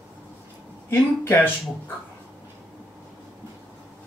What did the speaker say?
In cash book.